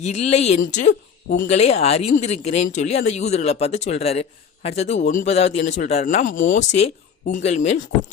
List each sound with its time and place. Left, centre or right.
0.0 s speech: left